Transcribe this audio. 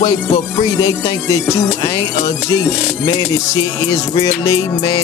For free, they think that you ain't a G. Man, this shit is really, man.